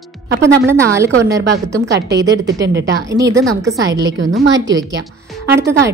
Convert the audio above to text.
അപ്പോൾ നമ്മൾ 4 കോർണർ ഭാഗത്തും കട്ട് ചെയ്ത് എടുത്തിട്ടുണ്ട് കേട്ടോ. ഇനി ഇത് നമുക്ക് സൈഡിലേക്ക് ഒന്ന് മാറ്റി വെക്കാം. അടുത്തതായിട്ട്